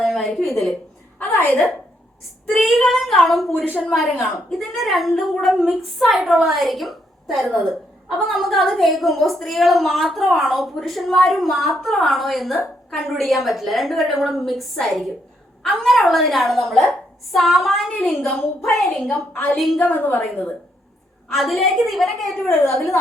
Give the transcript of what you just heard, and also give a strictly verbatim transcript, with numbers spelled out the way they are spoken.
ആയിരിക്കും ഇതില്. അതായത് സ്ത്രീകളും കാണും, പുരുഷന്മാരും കാണും. ഇതിന്റെ രണ്ടും കൂടെ മിക്സ് ആയിട്ടുള്ളതായിരിക്കും തരുന്നത്. അപ്പൊ നമുക്ക് അത് കേൾക്കുമ്പോൾ സ്ത്രീകൾ മാത്രമാണോ പുരുഷന്മാരും മാത്രമാണോ എന്ന് കണ്ടുപിടിക്കാൻ പറ്റില്ല. രണ്ടുപേരുടെ കൂടെ മിക്സ് ആയിരിക്കും. അങ്ങനെയുള്ളതിനാണ് നമ്മൾ സാമാന്യലിംഗം, ഉഭയലിംഗം, അലിംഗം എന്ന് പറയുന്നത്. അതിലേക്ക് ഇവനെ കയറ്റിവിടരുത്. അതിൽ.